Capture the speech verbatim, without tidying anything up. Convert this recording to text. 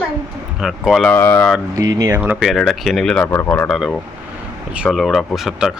হ্যাঁ, কলা দিইনি এখনও, পেয়ারাটা খেয়ে নিলে তারপরে কলাটা দেবো। চলো ওরা প্রসাদটা।